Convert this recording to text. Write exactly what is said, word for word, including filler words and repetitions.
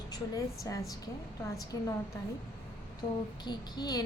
চলে এসছে আজকে। তো আজকে ন তারিখ। তো কী কী।